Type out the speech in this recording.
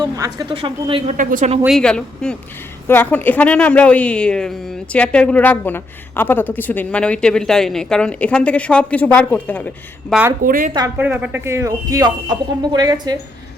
আজকে তো সম্পূর্ণ এই ঘরটা গোছানো হয়েই গেল। তো এখন এখানে না আমরা ওই চেয়ার টেয়ারগুলো রাখবো না আপাতত কিছুদিন, মানে ওই টেবিলটা এনে, কারণ এখান থেকে সব কিছু বার করতে হবে, বার করে তারপরে ব্যাপারটাকে ও কি অপকর্ম করে গেছে।